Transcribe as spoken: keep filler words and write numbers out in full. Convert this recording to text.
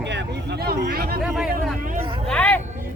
แก้มือครับบุรีครับ ไหน